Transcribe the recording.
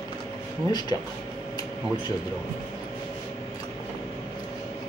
Ништяк. Будьте здоровы.